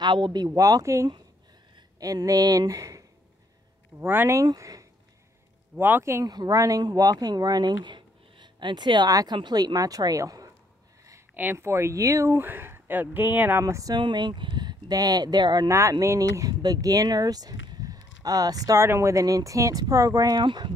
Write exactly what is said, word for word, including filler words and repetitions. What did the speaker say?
I will be walking and then running, walking, running, walking, running until I complete my trail. And for you, again, I'm assuming that there are not many beginners uh, starting with an intense program.